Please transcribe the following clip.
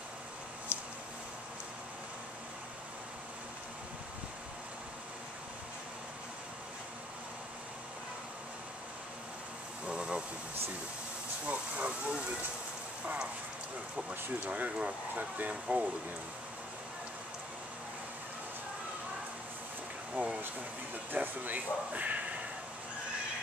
I don't know if you can see the smoke cloud moving. Oh, I gotta put my shoes on. I gotta go out to that damn hole again. Fucking hole is gonna be the death of me.